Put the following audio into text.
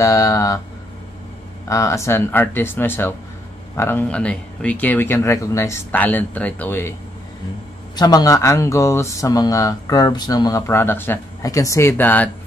As an artist myself, parang ano eh, we can recognize talent right away. Sa mga angles, sa mga curves ng mga products niya, I can say that.